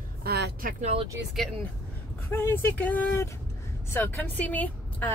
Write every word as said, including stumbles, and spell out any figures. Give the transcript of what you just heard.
Uh, technology is getting crazy good. So come see me.